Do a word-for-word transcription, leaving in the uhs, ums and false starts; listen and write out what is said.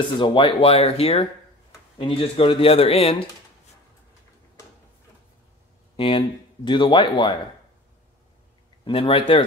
This is a white wire here, and you just go to the other end and do the white wire. And then right there,